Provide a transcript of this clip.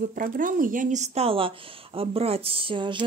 Программы я не стала брать.